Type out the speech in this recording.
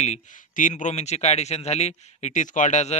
तीन ब्रोमिनची काय ॲडिशन झाली? It is called as a.